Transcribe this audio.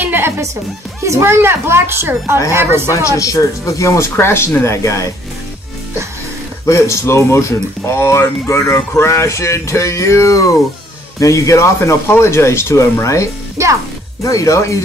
In the episode. He's wearing that black shirt on I have a bunch of shirts. Look, he almost crashed into that guy. Look at slow motion. I'm gonna crash into you. Now you get off and apologize to him, right? Yeah. No, you don't. You